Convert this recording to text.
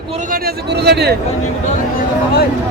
গরু গাড়ি আছে, গরু গাড়ি।